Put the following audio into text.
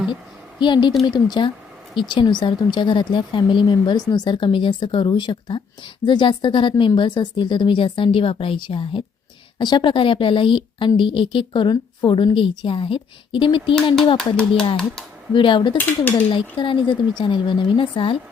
ही अंडी तुम्ही तुमच्या इच्छेनुसार, तुमच्या घरातल्या फॅमिली मेंबर्सनुसार कमी जास्त करू शकता. जर जास्त घरात मेंबर्स असतील तर तुम्ही जास्त अंडी वापरायची आहेत. अशा प्रकारे आपल्याला ही अंडी एक एक करून फोडून घ्यायची आहेत. इथे मी 3 अंडी वापरलेली आहेत. व्हिडिओ आवडत असेल तर व्हिडिओ लाईक करा आणि जर तुम्ही चॅनलवर नवीन असाल.